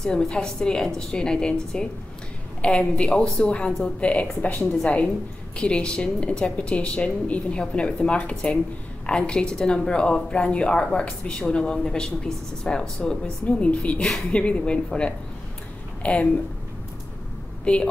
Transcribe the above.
Dealing with history, industry and identity. They also handled the exhibition design, curation, interpretation, even helping out with the marketing, and created a number of brand new artworks to be shown along the original pieces as well. So it was no mean feat, they really went for it. They